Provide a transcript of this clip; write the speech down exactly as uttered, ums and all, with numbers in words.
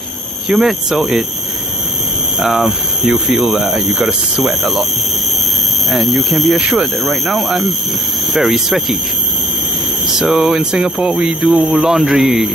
Humid, so it um, you feel that you gotta sweat a lot. And you can be assured that right now I'm very sweaty. So in Singapore we do laundry.